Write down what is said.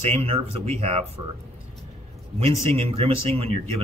Same nerves that we have for wincing and grimacing when you're given.